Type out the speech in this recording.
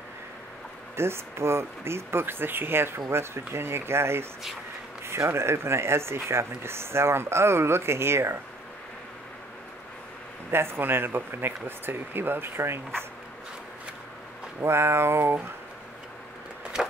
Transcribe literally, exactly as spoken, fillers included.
This book, these books that she has for West Virginia, guys, she ought to open an Etsy shop and just sell them. Oh, look at here. That's going in the book for Nicholas, too. He loves trains. Wow.